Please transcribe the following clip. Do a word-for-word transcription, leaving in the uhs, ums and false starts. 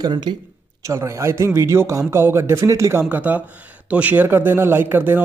Currently चल रहे हैं। I think video काम का होगा, डेफिनेटली काम का था, तो शेयर कर देना, लाइक कर देना।